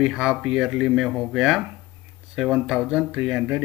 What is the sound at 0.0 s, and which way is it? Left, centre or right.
Speech, centre.